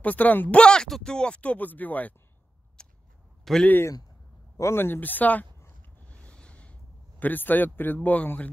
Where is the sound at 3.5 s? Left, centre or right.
Centre.